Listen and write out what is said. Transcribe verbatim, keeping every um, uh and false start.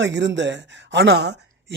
இருந்தேன். ஆனால்.